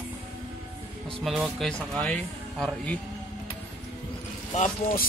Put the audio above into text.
Mas maluwag kaysa kay RE. Tapos,